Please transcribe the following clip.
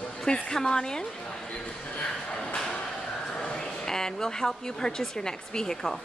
Please come on in and we'll help you purchase your next vehicle.